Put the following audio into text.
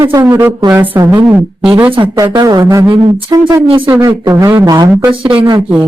사정으로 보아서는 미로 작가가 원하는 창작예술 활동을 마음껏 실행하기에.